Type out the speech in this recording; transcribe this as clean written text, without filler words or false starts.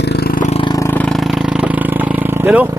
Yan o.